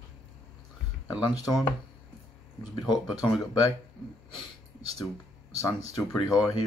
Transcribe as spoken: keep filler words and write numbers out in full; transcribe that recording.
At lunchtime, it was a bit hot by the time I got back. Still, sun's still pretty high here.